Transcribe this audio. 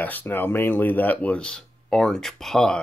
Now, mainly that was OrangePi.